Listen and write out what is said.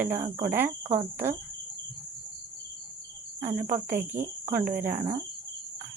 കൂടെ കോർത്ത് അതിനെ പുറത്തേക്ക് കൊണ്ടുവരികയാണ്.